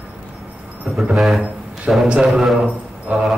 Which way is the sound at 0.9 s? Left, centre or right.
Right.